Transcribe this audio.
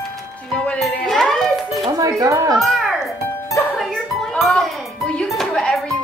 Do you know what it is? Yes! Oh my gosh. Car. Put your coins in. Well, you can do whatever you